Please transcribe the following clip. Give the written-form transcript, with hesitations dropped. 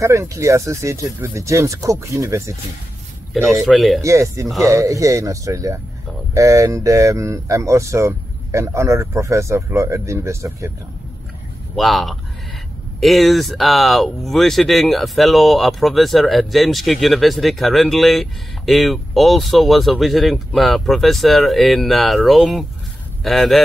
Currently associated with the James Cook University. In Australia? Yes, here in Australia. Okay. And I'm also an honorary professor of law at the University of Cape Town. Wow. Is a visiting fellow, a professor at James Cook University currently. He also was a visiting professor in Rome, and then